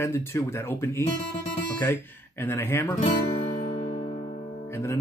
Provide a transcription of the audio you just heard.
Extended two with that open E, okay? And then a hammer, and then